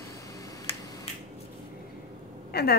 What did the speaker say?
And that